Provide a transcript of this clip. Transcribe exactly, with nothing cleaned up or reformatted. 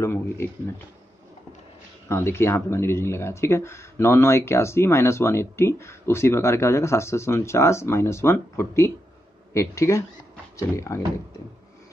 होगी, एक मिनट। हाँ देखिए यहाँ पे मैंने रीजनिंग लगाया, ठीक है। नौ नौ इक्यासी minus one eighty, उसी प्रकार क्या हो जाएगा सात सौ उनचास minus one forty eight, ठीक है। चलिए आगे देखते हैं।